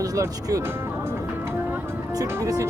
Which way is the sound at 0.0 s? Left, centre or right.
Right.